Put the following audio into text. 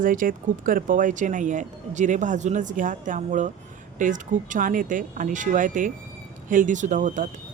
भाजायचे आहेत, खूप करपवायचे नाही आहेत. जिरे भाजूनच घ्या, त्यामुळं टेस्ट खूप छान येते आणि शिवाय ते हेल्दीसुद्धा होतात.